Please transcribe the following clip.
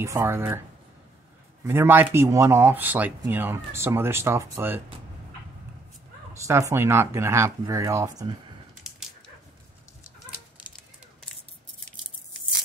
Farther. I mean, there might be one-offs, like, you know, some other stuff, but it's definitely not going to happen very often.